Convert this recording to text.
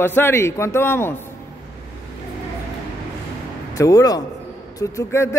Sari, ¿cuánto vamos? ¿Seguro? Tsutsuke.